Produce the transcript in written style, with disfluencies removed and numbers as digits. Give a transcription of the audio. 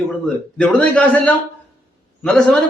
ഇത് എവിടുന്ന ഈ കാശെല്ലാം? നല്ല ശതമാനം.